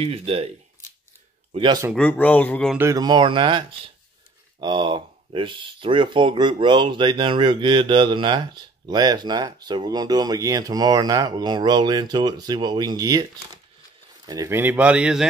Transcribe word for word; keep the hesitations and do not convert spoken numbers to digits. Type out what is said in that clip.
Tuesday. We got some group rolls we're gonna do tomorrow night. Uh, there's three or four group rolls. They done real good the other night, last night. So we're gonna do them again tomorrow night. We're gonna roll into it and see what we can get. And if anybody is